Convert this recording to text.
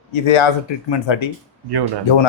इथे आज ट्रीटमेंटसाठी घेऊन आले. घेऊन.